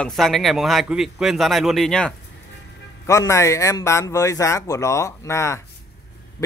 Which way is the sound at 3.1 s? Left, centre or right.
Centre.